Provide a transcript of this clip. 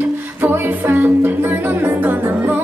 Boyfriend 널 놓는 건.